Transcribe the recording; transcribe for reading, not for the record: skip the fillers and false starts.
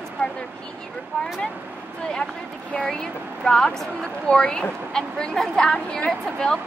As part of their PE requirement. So they actually had to carry rocks from the quarry and bring them down here to build.